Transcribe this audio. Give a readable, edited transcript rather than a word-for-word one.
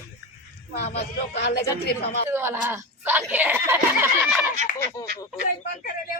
मामाचं डोकं हल्लंय का तरी मामा मला सांगे. स्वयंपाक करायला.